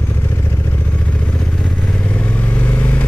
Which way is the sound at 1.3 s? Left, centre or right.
Centre.